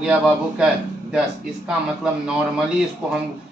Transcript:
गया बाबू क्या 10। इसका मतलब नॉर्मली इसको हम